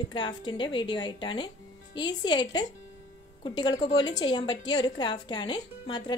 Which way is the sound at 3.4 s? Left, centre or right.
Centre.